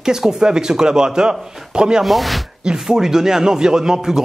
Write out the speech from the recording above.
Qu'est-ce qu'on fait avec ce collaborateur? Premièrement, il faut lui donner un environnement plus grand.